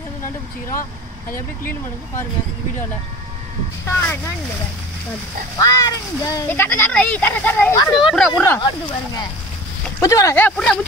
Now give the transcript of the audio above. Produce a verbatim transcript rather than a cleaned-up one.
வந்து நண்டு பிடிச்சிக்கிறோம். அதை எப்படி க்ளீன் பண்ணுறது பாருங்க இந்த வீடியோவில். பாருங்க. புட்றா புட்றா. பாருங்க. புடிச்சு வரேன். ஏ புட்றா.